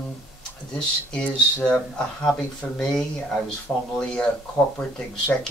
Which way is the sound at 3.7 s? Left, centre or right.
Left.